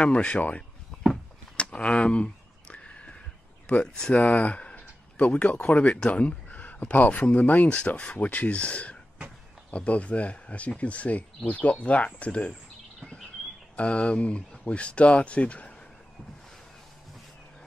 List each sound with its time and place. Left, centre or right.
0.0 s speech: left
1.6 s a sound: left
3.6 s speech: left
4.1 s speech: left
13.7 s speech: left